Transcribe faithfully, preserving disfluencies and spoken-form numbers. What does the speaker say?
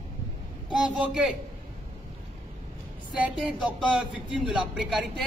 Convoquer certains docteurs victimes de la précarité.